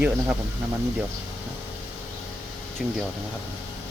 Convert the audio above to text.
เยอะนะครับผมน้ำมันนิดเดียว ชึ่งเดียวนะครับผม